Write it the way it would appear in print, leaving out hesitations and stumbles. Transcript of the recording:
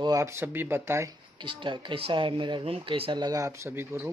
तो आप सभी बताएं कैसा है मेरा रूम, कैसा लगा आप सभी को रूम।